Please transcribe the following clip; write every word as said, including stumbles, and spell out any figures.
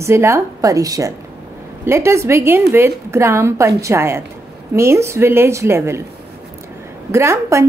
Zilla Parishad. Let us begin with Gram Panchayat, means village level. Gram Panchayat.